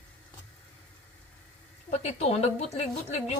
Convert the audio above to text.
Ba't ito? Nagbutlig-butlig yung